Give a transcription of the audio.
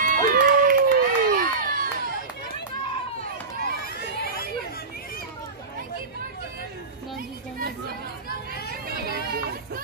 No, I'm just going.